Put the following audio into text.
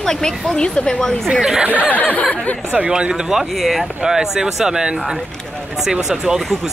Like, make full use of him while he's here. What's up? You want to be in the vlog? Yeah. All right, say what's up, man. And say what's up to all the cuckoos.